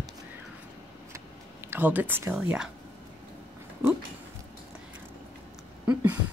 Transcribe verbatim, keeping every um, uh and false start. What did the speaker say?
Hold it still, yeah. Oop.